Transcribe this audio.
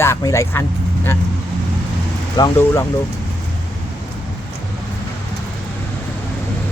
ากมีหลายคันนะ ลองดูลองดู